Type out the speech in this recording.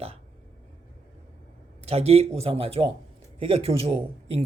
자기 우상화죠. 그러니까 교주인.